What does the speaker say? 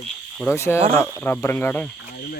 ഇവിടെ പക്ഷേ റബ്ബറും കാടാണ്.